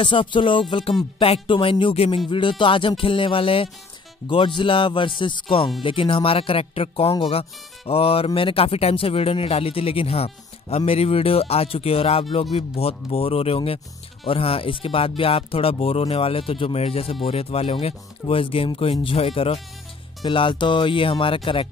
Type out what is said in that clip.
सब लोग welcome back to my new gaming video. तो आज हम खेलने वाले हैं गॉडजिला वर्सेस कॉन्ग, लेकिन हमारा करेक्टर कॉन्ग होगा। और मैंने काफ़ी टाइम से वीडियो नहीं डाली थी, लेकिन हाँ अब मेरी वीडियो आ चुकी है और आप लोग भी बहुत बोर हो रहे होंगे। और हाँ, इसके बाद भी आप थोड़ा बोर होने वाले हो, तो जो मेरे जैसे बोरियत वाले होंगे वो इस गेम को एंजॉय करो। फिलहाल तो ये हमारा करेक्टर।